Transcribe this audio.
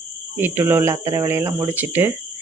வீட்டில் உள்ள அத்தனை வேலையெல்லாம் முடிச்சுட்டு.